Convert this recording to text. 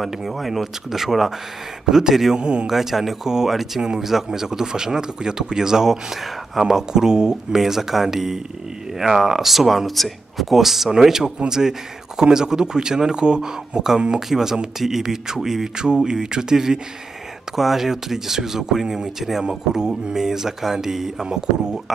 Muvandimwe, why not udashobora kudutera iyo nkunga, cyane ko ari kimwe mu bizakomeza kudufasha natwe kujya tukugezaho amakuru meza kandi asobanutse. Of course, abantu benshi bakunze gukomeza kudukurikirana, ariko mukibaza muti: "Ibicu, Ibicu, Ibicu TV." Twaje turi igisubizo kuri mwe mwikeneye amakuru meza kandi amakuru.